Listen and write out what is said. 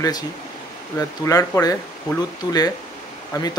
তুলেছি। এবার তোলার পরে হলুদ তুলে আমি।